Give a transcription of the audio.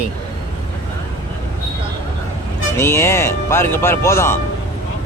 நீ பாருங்க பாரு, போதும்.